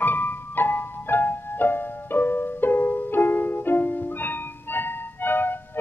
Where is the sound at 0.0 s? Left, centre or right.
Left.